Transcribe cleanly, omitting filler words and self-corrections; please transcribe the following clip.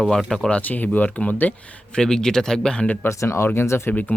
ওয়ার্কটা করা আছে হেভি ওয়ার্কের মধ্যে। ফেব্রিক যেটা থাকবে 100% অর্গেনজা ফেব্রিকের।